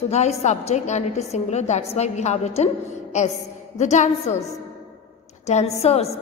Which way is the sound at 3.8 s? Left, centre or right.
Left.